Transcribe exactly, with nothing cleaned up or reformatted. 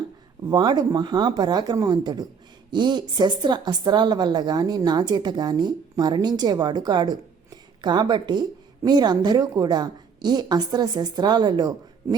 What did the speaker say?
వాడు మహాపరాక్రమవంతుడు. ఈ శస్త్ర అస్త్రాల వల్ల గాని నా చేత గాని మరణించేవాడు కాడు. కాబట్టి మీరందరూ కూడా ఈ అస్త్రశస్త్రాలలో.